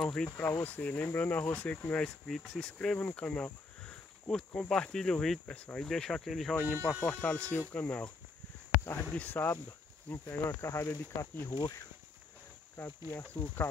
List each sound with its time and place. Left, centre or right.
0.0 s speech: centre
0.4 s speech: left
2.2 s speech: centre
3.1 s cricket: centre
4.6 s speech: centre
6.5 s speech: centre
8.7 s a sound: left
9.1 s speech: left
13.2 s speech: centre